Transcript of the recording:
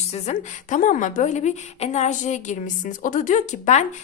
Sizin. Tamam mı? Böyle bir enerjiye girmişsiniz. O da diyor ki ben